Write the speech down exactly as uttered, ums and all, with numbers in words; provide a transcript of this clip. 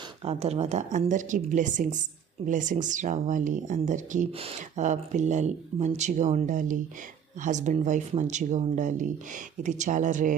ఆ తర్వాత అందరికీ బ్లెస్సింగ్స్ బ్లెస్సింగ్స్ రావాలి, అందరికీ పిల్లలు మంచిగా ఉండాలి, హస్బెండ్ వైఫ్ మంచిగా ఉండాలి. ఇది చాలా రేర్.